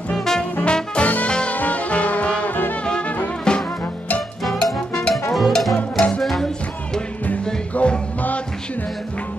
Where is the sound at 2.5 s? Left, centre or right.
Left.